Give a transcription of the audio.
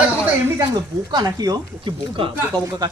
এমনি জানলো বোকা নাকি ও? ও কি বোকা? বোকা বোকা।